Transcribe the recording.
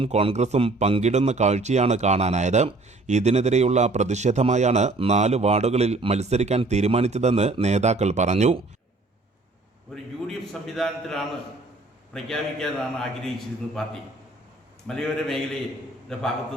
കോൺഗ്രസും പങ്കിടുന്ന കാഴ്ചയാണ് കാണാനായത്. ഇതിനെതിരെയുള്ള പ്രതിഷേധമായാണ് 4 വാർഡുകളിൽ മത്സരിക്കാൻ തീരുമാനിച്ചതെന്ന് നേതാക്കൾ പറഞ്ഞു. ഒരു UDF സംവിധാനത്തിലാണ് പ്രഖ്യാപിക്കാനാണ് ആഗ്രഹിച്ചിരുന്നത് പാർട്ടി. മലയോര മേഖലയുടെ ഭാഗത്ത്.